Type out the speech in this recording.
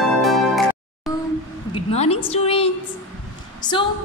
Good morning, students. So,